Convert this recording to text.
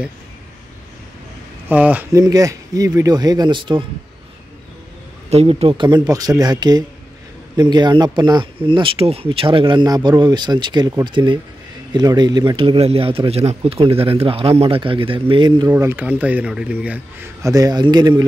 ನಿಮಗೆ ಈ ವಿಡಿಯೋ ಹೇಗೆ ಅನ್ನಿಸ್ತು ದಯವಿಟ್ಟು ಕಮೆಂಟ್ ಬಾಕ್ಸಲ್ಲಿ ಹಾಕಿ. ನಿಮಗೆ ಅಣ್ಣಪ್ಪನ ಇನ್ನಷ್ಟು ವಿಚಾರಗಳನ್ನು ಬರುವ ಸಂಚಿಕೆಯಲ್ಲಿ ಕೊಡ್ತೀನಿ. ಇಲ್ಲಿ ನೋಡಿ, ಇಲ್ಲಿ ಮೆಟಲ್ಗಳಲ್ಲಿ ಯಾವ ಥರ ಜನ ಕೂತ್ಕೊಂಡಿದ್ದಾರೆ ಅಂದರೆ ಆರಾಮ ಮಾಡೋಕ್ಕಾಗಿದೆ. ಮೇನ್ ರೋಡಲ್ಲಿ ಕಾಣ್ತಾ ಇದೆ ನೋಡಿ ನಿಮಗೆ, ಅದೇ ಹಂಗೆ ನಿಮಗೆ.